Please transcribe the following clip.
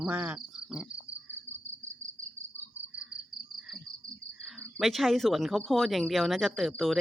มากเนี่ย ไม่ใช่สวนข้าวโพดอย่างเดียวนะจะเติบโตได้